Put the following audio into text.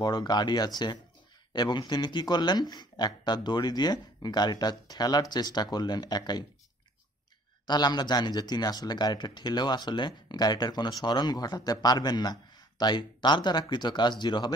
বড় গাড়ি আছে এবং তিনি কি করলেন, একটা দড়ি দিয়ে গাড়িটা ঠেলার চেষ্টা করলেন একাই। তাহলে আমরা জানি যে তিনি আসলে গাড়িটা ঠেলেও আসলে গাড়িটার কোনো সরণ ঘটাতে পারবেন না, তাই তার দ্বারা কৃত কাজ জিরো হবে।